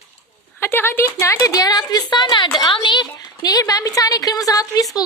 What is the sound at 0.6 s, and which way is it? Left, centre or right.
Speech, left.